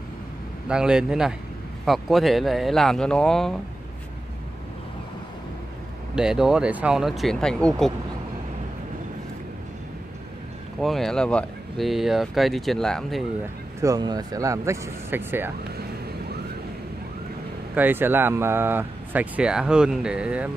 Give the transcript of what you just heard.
Đang lên thế này, hoặc có thể lại làm cho nó để đó để sau nó chuyển thành u cục, có nghĩa là vậy. Vì cây đi triển lãm thì thường sẽ làm rất sạch sẽ, cây sẽ làm sạch sẽ hơn để.